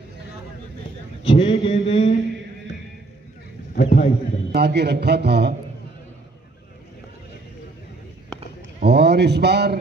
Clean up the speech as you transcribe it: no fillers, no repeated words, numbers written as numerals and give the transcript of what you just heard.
6 गेंदें 28 रन आगे रखा था और इस बार।